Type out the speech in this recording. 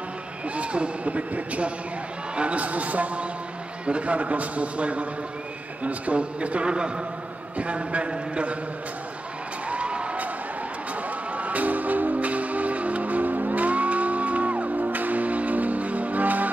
This is called The Big Picture, and this is a song with a kind of gospel flavor, and it's called If the River Can Bend.